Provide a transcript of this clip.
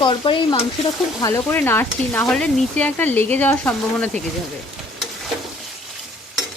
পরপর এই মাংসটা খুব ভালো করে নাড়ছি, না হলে নিচে একটা লেগে যাওয়ার সম্ভাবনা থেকে যাবে।